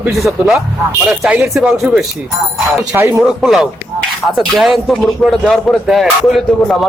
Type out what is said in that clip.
বিশেষত্ব না, মানে চাইলের চেয়ে মাংস বেশি। শাহী মোরগ পোলাও। আচ্ছা দেন তো, মোরগ পোলাওটা দেওয়ার পরে দেয় কইলে দেবো না।